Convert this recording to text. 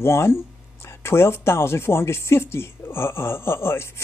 One, 12,450.